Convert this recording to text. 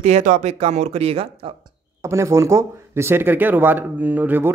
है तो आप एक काम और करिएगा, अपने फ़ोन को रीसेट करके रिबूट।